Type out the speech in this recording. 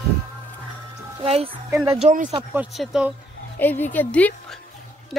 Guys, এরা জমি সাফ করছে। তো এইদিকে দ্বীপ।